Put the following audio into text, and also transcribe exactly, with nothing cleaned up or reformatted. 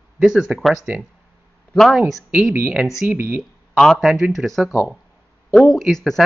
This is the question. Lines A B and C B are tangent to the circle. O is the